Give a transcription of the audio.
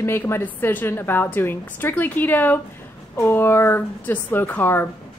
Make my decision about doing strictly keto or just low carb.